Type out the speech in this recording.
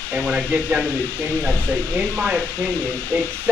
And when I get down to the opinion, I say, in my opinion, except.